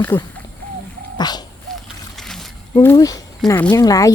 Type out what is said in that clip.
ปุ่น ไป อุ้ยน้ำยังหลาย